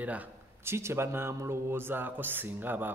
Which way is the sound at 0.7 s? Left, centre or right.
Right.